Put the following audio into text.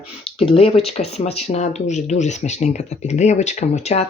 Підливочка смачна, дуже-дуже смачненька та підливочка, моча.